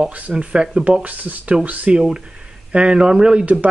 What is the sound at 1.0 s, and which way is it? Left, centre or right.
Speech, right.